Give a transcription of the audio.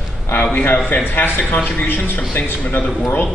We have fantastic contributions from Things from Another World.